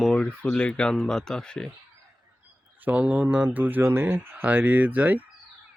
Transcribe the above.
ময়ূর ফুলের গান বাতাসে। চলো না দুজনে হারিয়ে যাই।